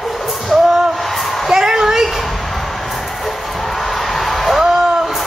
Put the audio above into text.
Oh, get her, Luke. Oh.